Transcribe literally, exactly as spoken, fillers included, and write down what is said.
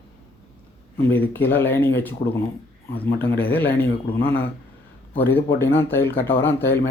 நம்ம இது கீழே லைனிங் வச்சு கொடுக்கணும். அது மட்டும் கிடையாது, லைனிங் கொடுக்கணும். நான் ஒரு இது போட்டிங்கன்னா தையல் கரெக்டாக வரும். அந்த தையல்.